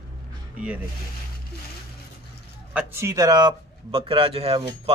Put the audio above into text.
ये देखिए अच्छी तरह बकरा जो है वो।